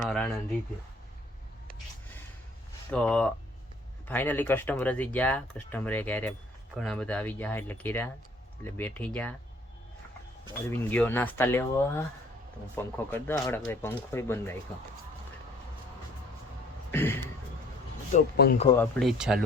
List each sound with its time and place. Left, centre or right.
0.0 s a sound: centre
2.9 s speech: centre
10.7 s speech: centre
16.9 s speech: centre
18.1 s speech: left
18.6 s speech: centre